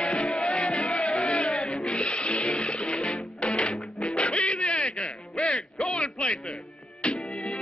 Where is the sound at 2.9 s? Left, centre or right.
Centre.